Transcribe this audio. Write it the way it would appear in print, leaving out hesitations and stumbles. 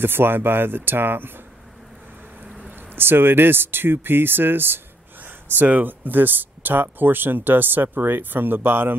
The flyby at the top. So it is two pieces. So this top portion does separate from the bottom.